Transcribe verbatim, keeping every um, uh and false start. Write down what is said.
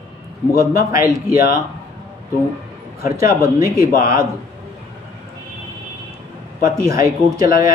मुकदमा फाइल किया तो खर्चा बनने के बाद पति हाई कोर्ट चला गया।